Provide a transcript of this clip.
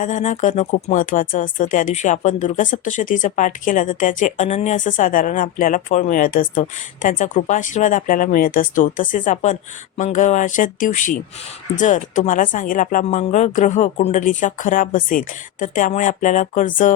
आराधना करणं खूप महत्त्वाचं असतं. त्या दिवशी आपण दुर्गा सप्तशतीचा पाठ केला तर त्याचे अनन्य असं साधारण आपल्याला फळ मिळत असतं, त्यांचा कृपा आशीर्वाद आपल्याला मिळत असतो. तसेच आपण मंगळवारच्या दिवशी जर तुम्हाला सांगेल आपला मंगळ ग्रह कुंडलीतला खराब असेल तर त्यामुळे आपल्याला कर्ज.